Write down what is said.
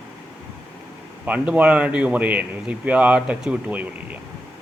പണ്ട് മുതലാണ് ഹ്യൂമർ ചെയ്യാൻ, പക്ഷേ ഇപ്പോൾ ആ ടച്ച് വിട്ടുപോയി പുള്ളിക്ക്.